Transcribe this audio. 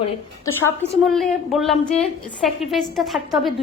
তো সব কিছু বললে বললাম যে স্যাক্রিফাইসটা থাকতে হবে।